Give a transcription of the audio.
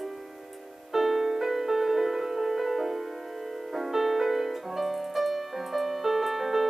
(no speech)